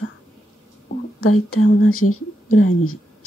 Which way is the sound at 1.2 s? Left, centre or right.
Left.